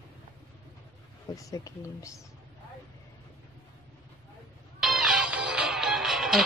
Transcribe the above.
Pag sa games.